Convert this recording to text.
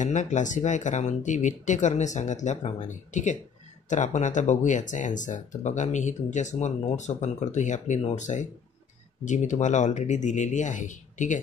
यांना क्लासिफाय करा म्हणते विट्टेकरने सांगितल्याप्रमाणे. ठीक आहे, तर आपण आता बघू याचा ॲन्सर. तर बघा, मी ही तुमच्यासमोर नोट्स ओपन करतो. ही आपली नोट्स आहे जी मी तुम्हाला ऑलरेडी दिलेली आहे. ठीक आहे.